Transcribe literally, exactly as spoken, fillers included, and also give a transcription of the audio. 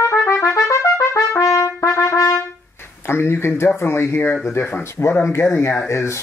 I mean, you can definitely hear the difference. What I'm getting at is